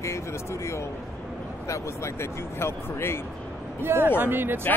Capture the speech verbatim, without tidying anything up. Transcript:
Games in a studio that was like that you helped create before. Yeah, I mean, it's.